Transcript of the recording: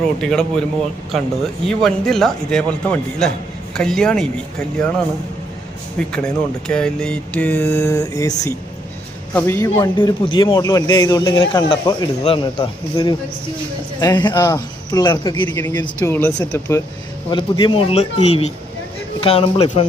റോട്ടിക്കട പോരുമ്പോൾ കണ്ടത് ഈ വണ്ടിയല്ല, ഇതേപോലത്തെ വണ്ടി അല്ലേ, കല്യാൺ EV. കല്യാണാണ് വിൽക്കണേന്നുണ്ട്, KL8 AC. അപ്പോൾ ഈ വണ്ടി ഒരു പുതിയ മോഡൽ വണ്ടി ആയതുകൊണ്ട് ഇങ്ങനെ കണ്ടപ്പോൾ എടുത്തതാണ് കേട്ടോ. ഇതൊരു പിള്ളേർക്കൊക്കെ ഇരിക്കണമെങ്കിൽ ഒരു സ്റ്റൂള് സെറ്റപ്പ്, അതുപോലെ പുതിയ മോഡൽ EV കാണുമ്പോഴേ front.